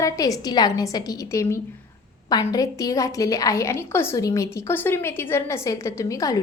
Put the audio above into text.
Tasty लागण्यासाठी इथे मी पांढरे तीळ घातलेले आहे आणि कसुरी मेथी. कसुरी मेथी जर नसेल तर तुम्ही घालू.